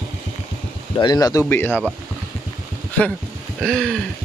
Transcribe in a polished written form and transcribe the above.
Dak ni nok tubik sahabat.